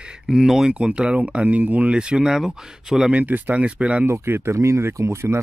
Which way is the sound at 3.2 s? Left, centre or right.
Right.